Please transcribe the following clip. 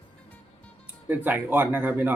เป็นไส้อ่อนนะครับพี่น้อง